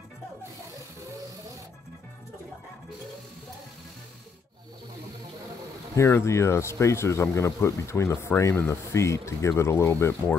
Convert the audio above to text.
Here are the spacers I'm going to put between the frame and the feet to give it a little bit more